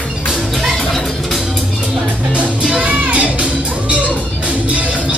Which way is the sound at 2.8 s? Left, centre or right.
Right.